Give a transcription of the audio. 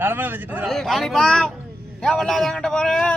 காளிப்பா, தேவையில்லாத என்கிட்ட போற.